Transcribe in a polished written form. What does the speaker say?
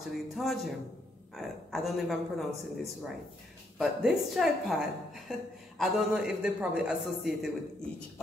Actually, Torjim. I don't know if I'm pronouncing this right, but this tripod, I don't know if they probably associated with each